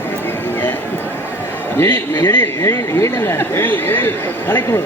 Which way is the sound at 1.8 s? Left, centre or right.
Left.